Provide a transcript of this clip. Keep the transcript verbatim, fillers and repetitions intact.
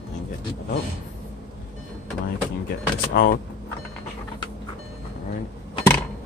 And get that up. Now you can get this out. All right.